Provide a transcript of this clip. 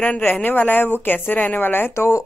रहने वाला है वो कैसे रहने वाला है, तो।